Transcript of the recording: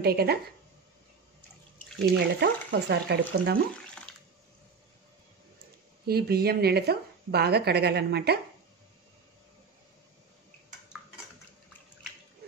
ఉంటాయి కదా, ఈ నీళ్ళతో ఒకసారి కడుక్కుందాము. ఈ బియ్యం నీళ్ళతో బాగా కడగాలన్నమాట.